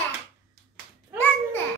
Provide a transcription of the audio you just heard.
Ben de.